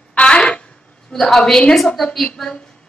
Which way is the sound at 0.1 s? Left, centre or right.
Left.